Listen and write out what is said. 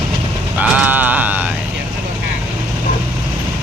ไป